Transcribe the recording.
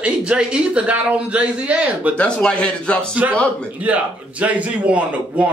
Jay Ether got on Jay-Z ass, but that's why he had to drop Super Ugly. Yeah, Jay-Z won the.